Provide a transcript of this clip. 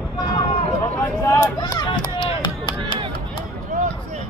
Well done, Zach.